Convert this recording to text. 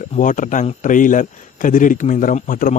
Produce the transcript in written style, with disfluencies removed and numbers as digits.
Water tank, trailer, கதிரடிக்கும் இயந்திரம் மற்றும்.